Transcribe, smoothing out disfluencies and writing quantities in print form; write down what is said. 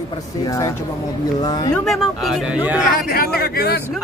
Persik, saya cuma mau bilang. Lu memang pingin, lu Hati-hati. Lu.